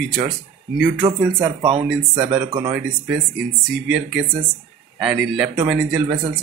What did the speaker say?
Features: neutrophils are found in subarachnoid space in severe cases and in leptomeningeal vessels